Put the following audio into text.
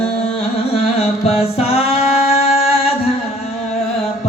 प सा ध.